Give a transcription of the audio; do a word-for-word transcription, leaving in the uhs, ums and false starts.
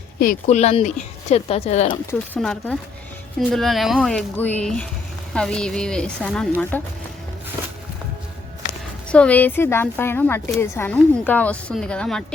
ఈ కుల్లంది చెత్త చెదారం చూస్తున్నారు కదా, ఇందులోనేమో ఎగ్గు అవి ఇవి వేసాను అనమాట. సో వేసి దానిపైన మట్టి వేసాను. ఇంకా వస్తుంది కదా మట్టి.